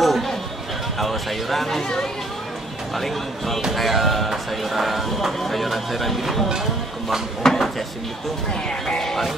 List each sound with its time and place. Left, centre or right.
0.0 s a sound: centre
0.9 s speech: centre
3.0 s speech: centre
7.4 s speech: centre
8.6 s speech: centre
9.0 s music: centre